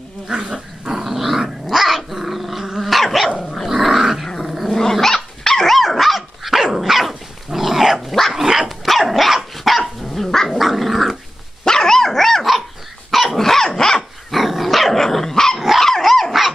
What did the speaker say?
(no speech)